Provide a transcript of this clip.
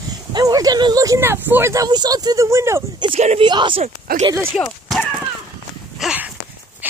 And we're gonna look in that fort that we saw through the window. It's gonna be awesome. Okay, let's go.